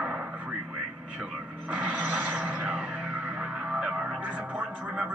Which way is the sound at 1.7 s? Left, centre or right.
Centre.